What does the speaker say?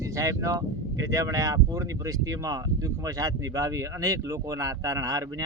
સાહેબનો કે જેમણે આ પૂરની પરિસ્થિતિમાં દુઃખમાં સાથ નિભાવી અનેક લોકોના તારણહાર બન્યા.